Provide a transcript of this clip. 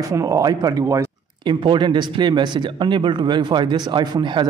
iPhone or iPad device. Important display message: unable to verify this iPhone has